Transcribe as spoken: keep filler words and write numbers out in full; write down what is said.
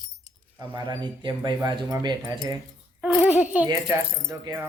અમારા નિત્યમભાઈ બાજુમાં બેઠા છે. બે ચાર શબ્દો કહેવા.